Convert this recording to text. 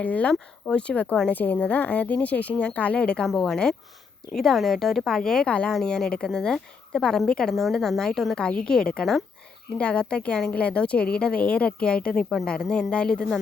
വെള്ളം ഒഴിച്ച് വെക്കുകയാണ് ചെയ്യുന്നത്. അതിന് ശേഷം ഞാൻ കല എടുക്കാൻ പോവുകയാണേ. ഇതാണ് കേട്ടോ ഒരു പഴയ കലമാണ് ഞാൻ എടുക്കുന്നത്. ഇത് പറമ്പിൽ കിടന്നുകൊണ്ട് നന്നായിട്ടൊന്ന് കഴുകിയെടുക്കണം. ഇതിന്റെ അകത്തൊക്കെ ആണെങ്കിൽ ഏതോ ചെടിയുടെ വേരൊക്കെ ആയിട്ട് നിൽപ്പുണ്ടായിരുന്നു. എന്തായാലും ഇത്.